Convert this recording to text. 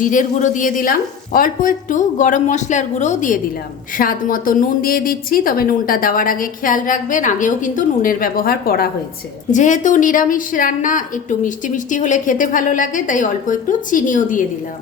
জিরের গুঁড়ো দিয়ে দিলাম, অল্প একটু গরম মশলার গুঁড়োও দিয়ে দিলাম। স্বাদ মতো নুন দিয়ে দিচ্ছি, তবে নুনটা দেওয়ার আগে খেয়াল রাখবেন, আগেও কিন্তু নুনের ব্যবহার করা হয়েছে। যেহেতু নিরামিষ রান্না, একটু মিষ্টি মিষ্টি হলে খেতে ভালো লাগে, তাই অল্প একটু চিনিও দিয়ে দিলাম।